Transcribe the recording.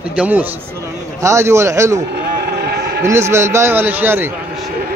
في الجاموس هادي ولا حلو؟ بالنسبة للبايع ولا الشاري؟